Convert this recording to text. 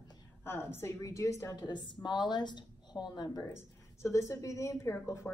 So you reduce down to the smallest whole numbers. So this would be the empirical formula.